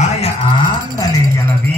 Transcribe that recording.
Vaya, ándale, ya la vi.